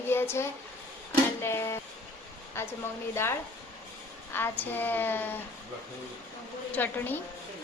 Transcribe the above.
ગયા છે અને આ છે મગની દાળ, આ છે ચટણી.